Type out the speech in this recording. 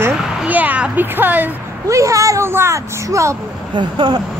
Yeah, because we had a lot of trouble.